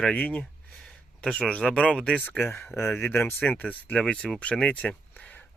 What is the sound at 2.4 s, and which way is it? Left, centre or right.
Speech, left.